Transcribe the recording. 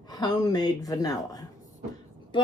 Homemade vanilla.